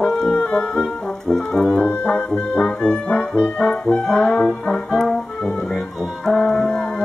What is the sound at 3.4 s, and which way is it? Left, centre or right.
Brass instrument, left.